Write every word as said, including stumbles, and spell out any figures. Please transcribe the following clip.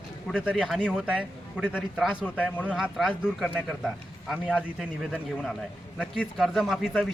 कुठेतरी हानी होत आहे, कुठेतरी त्रास होत आहे. म्हणून हा त्रास दूर करण्याकरता आम्ही आज इथे निवेदन घेऊन आलो आहे. नक्कीच कर्जमाफीचा विषय.